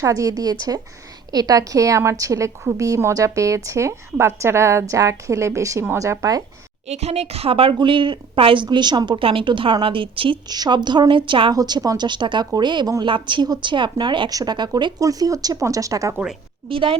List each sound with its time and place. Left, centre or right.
0.0 s a woman's voice: right
7.7 s speech: right
11.1 s a woman's voice: right
11.5 s speech: right
12.0 s speech: right
13.0 s speech: right
14.3 s speech: right
14.9 s speech: right
16.6 s a woman's voice: right